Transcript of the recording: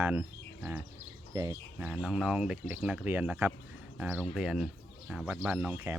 าร แจกน้องๆเด็กๆนักเรียนนะครับโรงเรียนวัดบ้านหนองแขม